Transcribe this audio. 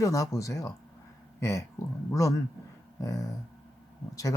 놔 보세요. 예, 물론 제가.